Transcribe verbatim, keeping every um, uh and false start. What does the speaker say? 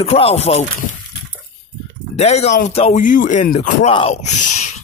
The cross, folks. They gonna throw you in the cross.